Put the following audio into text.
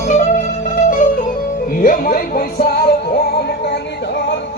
એ મારી બંસાર ભોમકાની.